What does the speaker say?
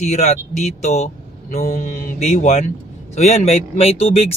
Sira dito nung day 1. So yan, may tubig.